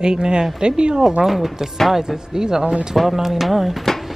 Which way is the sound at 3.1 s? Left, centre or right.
Centre.